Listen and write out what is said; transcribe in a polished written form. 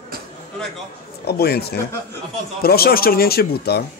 Którego? Obojętnie. Proszę o ściągnięcie buta.